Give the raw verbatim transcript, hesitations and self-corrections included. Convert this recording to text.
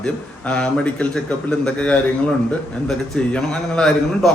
ആദ്യം മെഡിക്കൽ ചെക്കപ്പിൽ എന്തൊക്കെ കാര്യങ്ങളുണ്ട്, എന്തൊക്കെ ചെയ്യണം, അങ്ങനെയുള്ള കാര്യങ്ങളും.